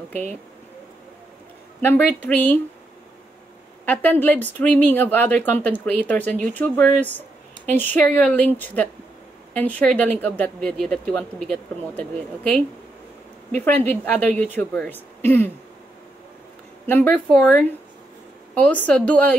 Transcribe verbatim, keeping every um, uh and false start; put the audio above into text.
Okay. Number three, attend live streaming of other content creators and YouTubers and share your link to that and share the link of that video that you want to be get promoted with. Okay? Be friend with other YouTubers. Number four, also do a